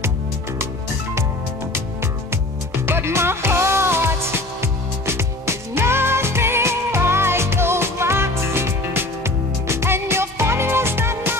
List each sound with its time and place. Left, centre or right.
2.9 s music: right